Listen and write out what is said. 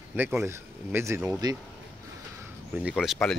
Né con le mezzi nudi, quindi con le spalle.